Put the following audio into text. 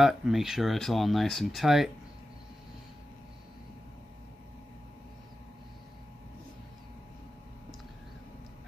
Make sure it's all nice and tight.